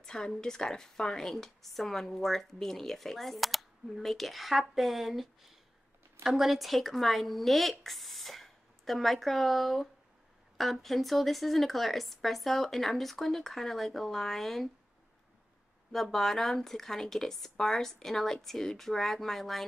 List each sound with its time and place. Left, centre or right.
0.0 s a sound: centre
0.4 s speech: centre
15.9 s speech: centre